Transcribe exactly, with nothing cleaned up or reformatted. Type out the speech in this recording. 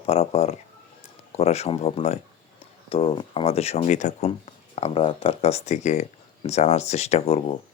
পারাপার করা সম্ভব নয়। তো আমাদের সঙ্গেই থাকুন, আমরা তার কাছ থেকে জানার চেষ্টা করব।